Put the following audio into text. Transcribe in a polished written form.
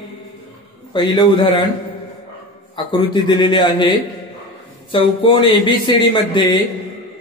पहिलं उदाहरण, आकृती दिलेली आहे. चौकोन ABCD मध्ये.